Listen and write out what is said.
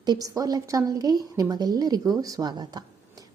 Tips for life ಚಾನಲ್ಗೆ ನಿಮಗೆಲ್ಲರಿಗೂ ಸ್ವಾಗತ.